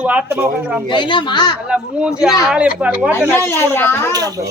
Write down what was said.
வாட்டமா உட்கார்றான் பாரு. என்னம்மா? நல்லா மூஞ்சி ஆளே பாரு, ஓட்ட. ஐயா, ஐயா.